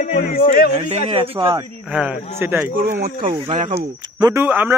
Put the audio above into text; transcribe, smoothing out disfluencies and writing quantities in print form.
হ্যাঁ সেটাই করবো, মদ খাবো, গাঁজা খাবো। মোটু আমরা।